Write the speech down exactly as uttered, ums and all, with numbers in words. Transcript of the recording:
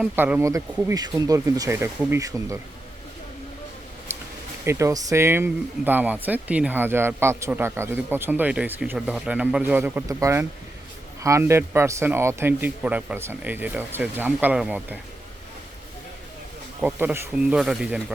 পাড়ের মধ্যে খুবই সুন্দর কিন্তু শাড়িটা, খুবই সুন্দর। এটাও সেম দাম আছে তিন হাজার পাঁচশো টাকা। যদি পছন্দ হয় এটা স্ক্রিনশট দিয়ে হটলাইন নাম্বার যোগাযোগ করতে পারেন। Hundred percent authentic product পাচ্ছেন। এই যে এটা হচ্ছে জাম কালারের মধ্যে, কতটা সুন্দর একটা ডিজাইন করা।